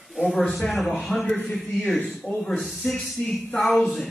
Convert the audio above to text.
Over a span of 150 years, over 60,000.